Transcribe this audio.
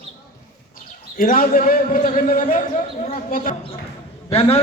এরা যাবে, পতাকা নিয়ে যাবে, তোমরা পতাকা ব্যানার।